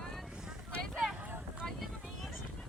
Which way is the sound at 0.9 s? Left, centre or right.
Centre.